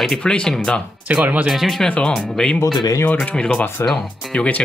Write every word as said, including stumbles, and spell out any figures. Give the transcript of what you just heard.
아이디 플레이신입니다. 제가 얼마 전에 심심해서 메인보드 매뉴얼을 좀 읽어봤어요. 요게 제